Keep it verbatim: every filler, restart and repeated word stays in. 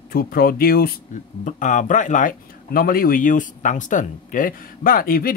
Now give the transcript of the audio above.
To produce uh, bright light, normally we use tungsten. Okay, but if it